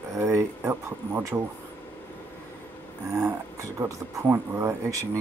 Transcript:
A output module, because it got to the point where I actually